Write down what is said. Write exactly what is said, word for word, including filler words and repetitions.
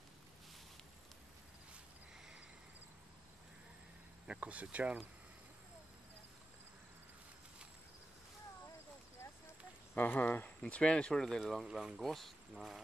Ya cosecharon. Uh-huh. In Spanish, what are they? Lang langosta? No.